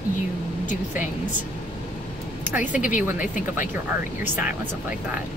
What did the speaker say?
you do things, how you think of you when they think of like your art and your style and stuff like that.